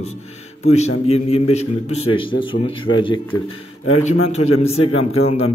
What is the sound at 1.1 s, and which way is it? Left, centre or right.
A man's voice, left.